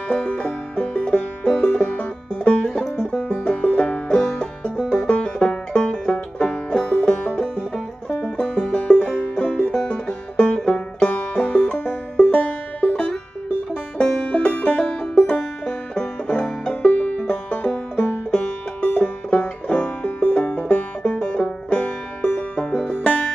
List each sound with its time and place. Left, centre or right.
0.1 s music: left
2.6 s music: centre
3.0 s music: centre
5.0 s banjo: left
5.8 s music: left
16.8 s music: left
22.6 s music: centre